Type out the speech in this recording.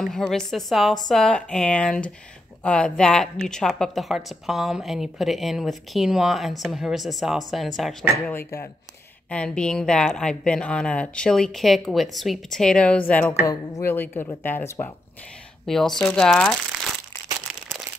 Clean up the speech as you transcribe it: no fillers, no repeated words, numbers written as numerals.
Harissa salsa, and that you chop up the hearts of palm and you put it in with quinoa and some harissa salsa, and it's actually really good. And being that I've been on a chili kick with sweet potatoes, that'll go really good with that as well. We also got